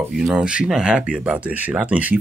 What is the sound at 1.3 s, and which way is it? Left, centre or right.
Speech, right.